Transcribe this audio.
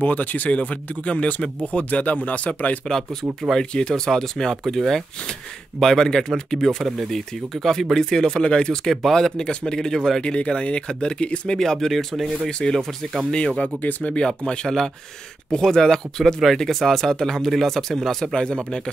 बहुत अच्छी cell offer थी, क्योंकि हमने उसमें बहुत ज़्यादा मुनासिब प्राइस पर आपको सूट प्रोवाइड किए थे और साथ उसमें आपको जो है by one get one की भी ऑफर हमने दी थी, क्योंकि काफ़ी बड़ी सेल ऑफर लगाई थी। उसके बाद अपने कस्टमर के लिए जो वैरायटी लेकर आए हैं खद्दर की, इसमें भी आप जो रेट सुनेंगे तो ये सेल ऑफर से कम नहीं होगा, क्योंकि इसमें भी आपको माशाल्लाह बहुत ज़्यादा खूबसूरत वैरायटी के साथ साथ अल्हम्दुलिल्लाह सबसे मुनासिब प्राइस हम अपने।